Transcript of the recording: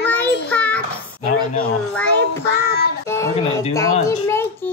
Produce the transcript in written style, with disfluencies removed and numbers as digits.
Lollipops. Not right now. Lollipops. We're going to do lunch.